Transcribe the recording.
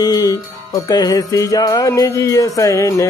और कहे सियान जिय सैन।